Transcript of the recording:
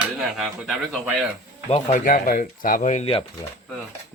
เดี๋ยวนะครับ ก๋วยจั๊บได้สองไฟเลย บ่ ข่อยย่างไปสาพ่อเรียบพุ่นล่ะ เออ